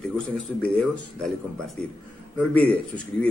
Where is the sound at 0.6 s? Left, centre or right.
Centre.